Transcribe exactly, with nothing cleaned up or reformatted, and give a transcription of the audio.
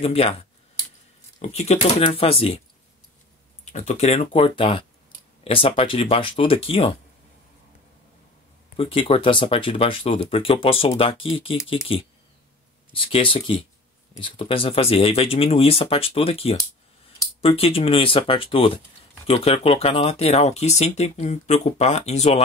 Gambiarra. O que que eu tô querendo fazer? Eu tô querendo cortar essa parte de baixo toda aqui, ó. Por que cortar essa parte de baixo toda? Porque eu posso soldar aqui, aqui, aqui, aqui. Esqueço aqui. É isso que eu tô pensando em fazer. Aí vai diminuir essa parte toda aqui, ó. Por que diminuir essa parte toda? Porque eu quero colocar na lateral aqui sem ter que me preocupar em isolar.